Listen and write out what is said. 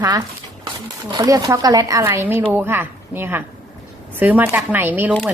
คะ เขาเรียกช็อกโกแลตอะไรไม่รู้ค่ะ นี่ค่ะ ซื้อมาจากไหนไม่รู้เหมือน